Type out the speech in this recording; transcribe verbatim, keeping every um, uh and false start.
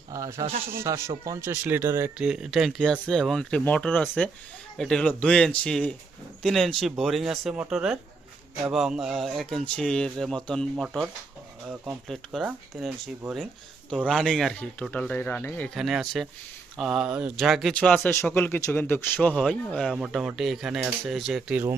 সাতশো পঞ্চাশ লিটারের একটি ট্যাঙ্কি আছে এবং একটি মোটর আছে। এটি হলো দুই ইঞ্চি তিন ইঞ্চি বোরিং আছে মোটরের এবং এক ইঞ্চির মতন মোটর কমপ্লিট করা, তিন ইঞ্চি বোরিং। তো রানিং আর কি, টোটালটাই রানিং। এখানে আছে যা কিছু আছে সকল কিছু কিন্তু শো হয় মোটামুটি। এখানে আছে এই যে একটি রুম।